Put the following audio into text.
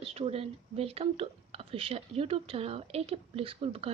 Student, welcome to official YouTube channel AK Public School.